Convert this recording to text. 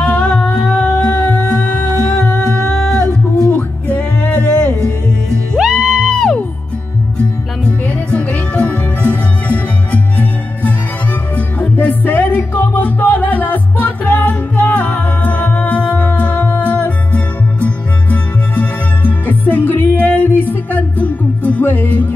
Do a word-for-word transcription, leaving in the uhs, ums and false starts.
Las mujeres. ¡Woo! Las mujeres, un grito. Han de ser como todas las potrancas que se engríen y se cantan con su dueño.